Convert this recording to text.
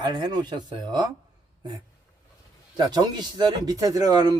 잘 해놓으셨어요. 네. 자, 전기시설이 밑에 들어가는.